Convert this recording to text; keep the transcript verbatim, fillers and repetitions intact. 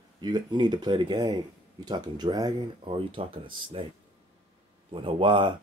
You, you need to play the game. You talking dragon or are you talking a snake? When Hawa